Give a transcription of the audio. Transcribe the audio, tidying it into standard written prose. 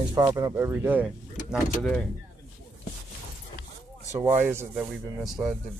It's popping up every day, not today. So why is it that we've been misled to